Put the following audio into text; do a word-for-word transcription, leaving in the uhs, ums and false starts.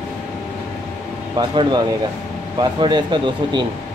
Password मांगेगा, password है इसका दो सौ तीन।